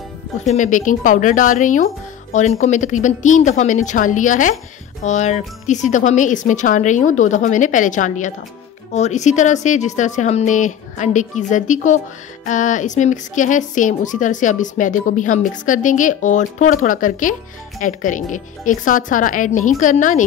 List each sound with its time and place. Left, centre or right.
0.5 s a woman's voice: left